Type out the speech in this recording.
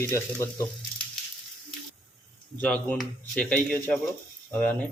જશે બધો. જો, આ ગુંદ શેકાઈ ગયો છે આપણો. હવે આને.